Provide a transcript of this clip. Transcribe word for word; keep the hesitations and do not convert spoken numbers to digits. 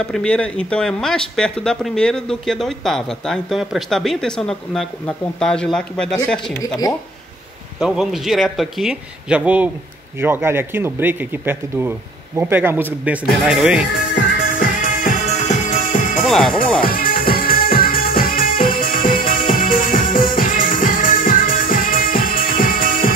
Primeira, então é mais perto da primeira do que da oitava, tá? Então é prestar bem atenção na, na, na contagem lá que vai dar certinho, tá bom? Então vamos direto aqui, já vou jogar ele aqui no break, aqui perto do... Vamos pegar a música do Dance the Night Away? Vamos lá, vamos lá.